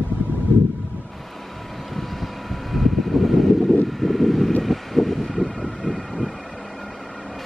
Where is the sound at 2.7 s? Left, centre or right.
Centre.